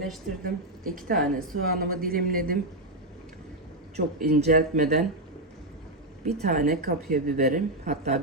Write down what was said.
Yerleştirdim. 2 tane soğanımı dilimledim. Çok inceltmeden. Bir tane kapya biberim, hatta.